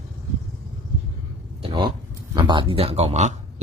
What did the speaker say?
ကျွန်တော် member သီးသန့်အကောင့်မှာ။